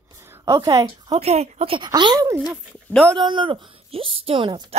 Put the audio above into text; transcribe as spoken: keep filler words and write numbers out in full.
Okay, okay, okay. I have enough. No, no, no, no. You're stealing up.